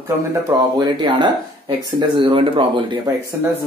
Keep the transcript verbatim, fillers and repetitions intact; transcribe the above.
ഔട്ട്കമ്മിന്റെ probability ആണ് എക്സിന്റെ സീറോന്റെ probability. അപ്പൊ എക്സിന്റെ.